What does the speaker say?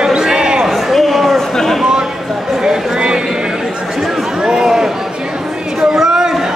Let's go, Ryan.